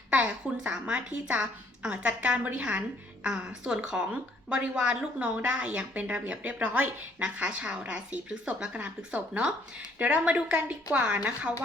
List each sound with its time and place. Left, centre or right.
0.1 s a woman's voice: centre